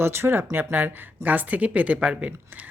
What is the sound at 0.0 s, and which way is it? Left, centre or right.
Speech, right.